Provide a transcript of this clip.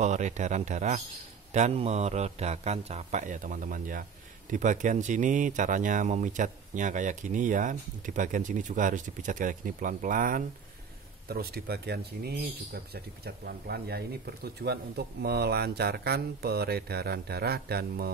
Peredaran darah dan meredakan capek ya teman-teman ya. Di bagian sini caranya memijatnya kayak gini ya. Di bagian sini juga harus dipijat kayak gini pelan-pelan. Terus di bagian sini juga bisa dipijat pelan-pelan ya. Ini bertujuan untuk melancarkan peredaran darah dan